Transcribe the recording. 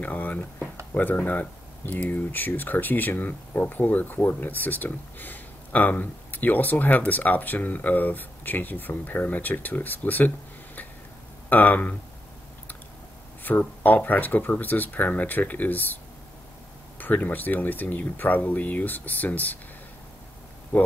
On whether or not you choose Cartesian or polar coordinate system. You also have this option of changing from parametric to explicit. For all practical purposes, parametric is pretty much the only thing you could probably use since, well,